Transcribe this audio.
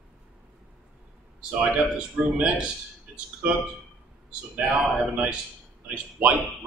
So I got this roux mixed, it's cooked. So now I have a nice white